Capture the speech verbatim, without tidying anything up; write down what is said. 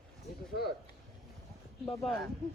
বাবা।